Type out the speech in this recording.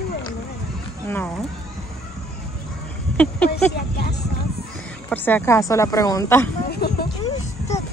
No. Por si acaso. Por si acaso la pregunta.